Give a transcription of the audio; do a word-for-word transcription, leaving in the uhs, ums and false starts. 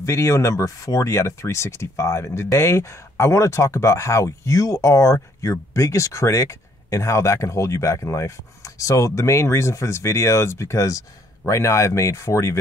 Video number forty out of three sixty-five. And today I want to talk about how you are your biggest critic and how that can hold you back in life. So the main reason for this video is because right now I've made forty